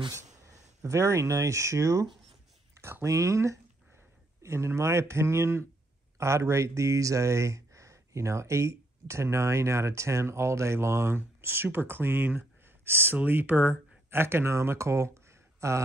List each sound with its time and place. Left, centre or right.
0.1 s speech: right